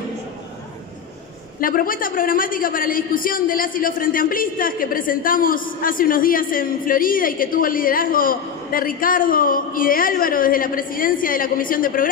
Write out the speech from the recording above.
La propuesta programática para la discusión de las y los frenteamplistas que presentamos hace unos días en Florida y que tuvo el liderazgo de Ricardo y de Álvaro desde la presidencia de la Comisión de Programa.